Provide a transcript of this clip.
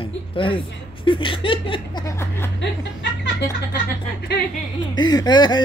Entonces.